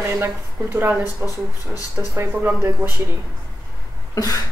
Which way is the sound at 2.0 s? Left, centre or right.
Right.